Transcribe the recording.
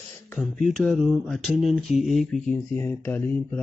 Computer room attendant की एक vacancy है। तालीम।